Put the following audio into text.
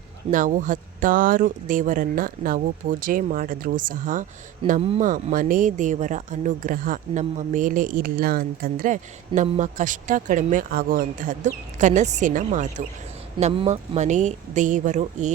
ನಾವು ಹತ್ತಾರು ದೇವರನ್ನು ನಾವು ಪೂಜೆ ಮಾಡಿದ್ರೂ ಸಹ ನಮ್ಮ ಮನೆ ದೇವರ ಅನುಗ್ರಹ ನಮ್ಮ ಮೇಲೆ ಇಲ್ಲ ಅಂತಂದರೆ ನಮ್ಮ ಕಷ್ಟ ಕಡಿಮೆ ಆಗುವಂತಹದ್ದು ಕನಸಿನ ಮಾತು. ನಮ್ಮ ಮನೆ ದೇವರು.